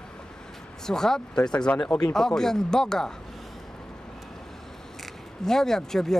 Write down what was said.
Słucham? To jest tak zwany ogień pokoju. Ogień Boga. Nie wiem, czy wie.